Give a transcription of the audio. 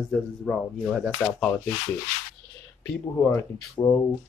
does is wrong. You know, that's how politics is. People who are in control.